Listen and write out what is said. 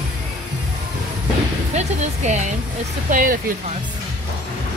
Trick to this game is to play it a few times.